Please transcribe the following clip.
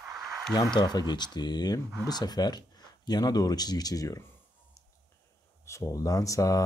Yan tarafa geçtim. Bu sefer yana doğru çizgi çiziyorum. Soldan sağa.